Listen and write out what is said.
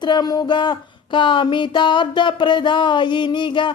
కామితార్థ ప్రదాయినిగా.